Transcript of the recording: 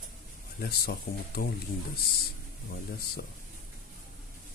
Olha só como tão lindas. Olha só.